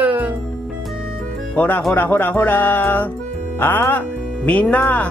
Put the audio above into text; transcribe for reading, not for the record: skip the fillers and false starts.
ほらほらほらほら。あ、みんな。